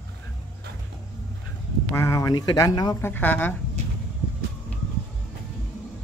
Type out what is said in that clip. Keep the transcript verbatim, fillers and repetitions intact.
ว้าว อันนี้คือด้านนอกนะคะ